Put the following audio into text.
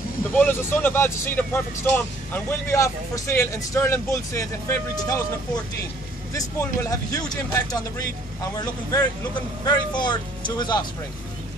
The bull is a son of Alcida Perfect Storm and will be offered for sale in Sterling Bull Sales in February 2014. This bull will have a huge impact on the breed and we're looking very forward to his offspring.